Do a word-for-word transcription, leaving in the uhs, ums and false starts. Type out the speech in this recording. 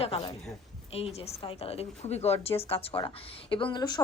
Colour. হ্যাঁ। এই যে স্কাই কালার দেখুন, খুবই গর্জিয়াস কাজ করা এবং এগুলো সব।